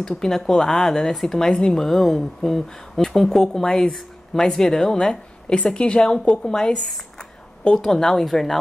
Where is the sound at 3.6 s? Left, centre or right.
Centre.